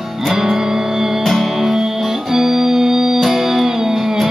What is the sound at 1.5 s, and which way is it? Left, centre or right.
Music, centre.